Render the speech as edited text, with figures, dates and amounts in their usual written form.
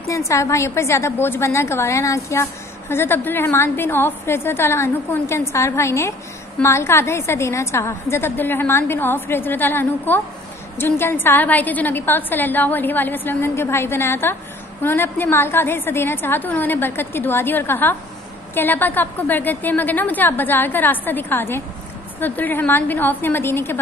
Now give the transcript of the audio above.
अपने अंसार भाइयों पर ज़्यादा बोझ बनना गवारा ना किया। हज़रत अब्दुल रहमान बिन औफ रज़ी अल्लाह अन्हु को उनके अंसार भाई ने माल का आधा हिस्सा देना चाहा। हज़रत अब्दुल रहमान बिन औफ रज़ी अल्लाह अन्हु को, जो उनके अंसार भाई थे, जो नबी पाक सल्लल्लाहु अलैहि वसल्लम ने उनके भाई बनाया था, उन्होंने अपने माल का आधा हिस्सा देना चाहा तो उन्होंने बरकत की दुआ दी और कहा कि अल्लाह पाक आपको बरकत दे, मगर ना मुझे आप बाज़ार का रास्ता दिखा दें। हज़रत अब्दुल रहमान बिन औफ ने मदीने के।